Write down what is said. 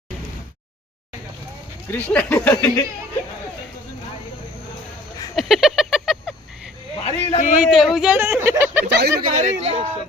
कृष्णा. ते उजेड.